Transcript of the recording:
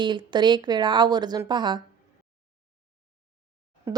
तर एक वेळा आवर्जून पहा.